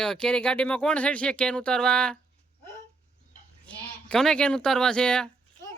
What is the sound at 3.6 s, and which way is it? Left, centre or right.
Speech, centre.